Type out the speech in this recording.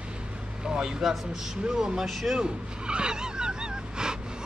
Oh, you got some shmoo on my shoe.